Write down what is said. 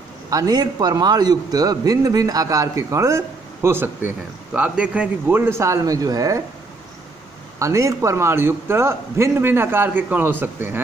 अनेक परमाणु युक्त भिन्न भिन्न आकार के कण हो सकते हैं। तो आप देख रहे हैं कि गोल्ड साल में जो है अनेक परमाणु युक्त भिन्न भिन्न आकार के कण हो सकते हैं।